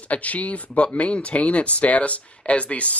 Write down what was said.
Achieve but maintain its status as the